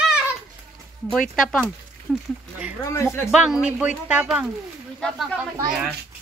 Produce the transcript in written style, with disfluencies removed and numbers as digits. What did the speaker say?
Boy Tapang. Mukbang ni Boy Tapang. Boy Tapang, pagpain.